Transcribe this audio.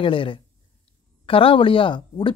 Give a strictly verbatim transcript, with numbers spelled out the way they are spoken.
ಗೆಳೆಯರೆ, ಕರಾವಳಿಯ ಉಡುಪಿ.